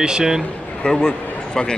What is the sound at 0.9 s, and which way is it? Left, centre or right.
Speech, centre.